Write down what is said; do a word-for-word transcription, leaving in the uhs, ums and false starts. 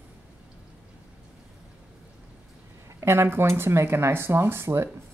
And I'm going to make a nice long slit.